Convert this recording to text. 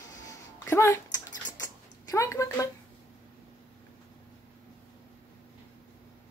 Come on. Come on, come on, come on.